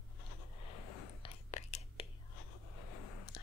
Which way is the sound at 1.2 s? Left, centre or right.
Left.